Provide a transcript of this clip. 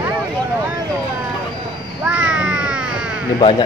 Ini banyak.